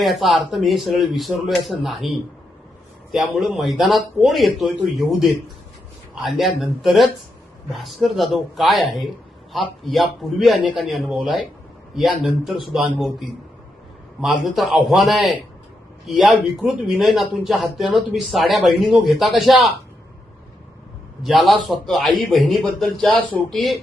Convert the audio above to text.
याचा अर्थ मी हे सगळं विसरलोय असं नाही. त्यामुळं मैदानात कोण येतोय तो येऊ देत, आल्यानंतरच भास्कर जाधव काय आहे हा यापूर्वी अनेकांनी अनुभवलाय, यानंतर सुद्धा अनुभवतील. माझं तर आव्हान आहे की या विकृत विनय नातूंच्या हत्यानं तुम्ही साड्या बहिणीनो घेता कशा, ज्याला स्वतः आई बहिणीबद्दलच्या शेवटी.